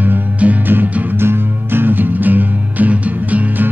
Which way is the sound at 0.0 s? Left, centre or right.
Right.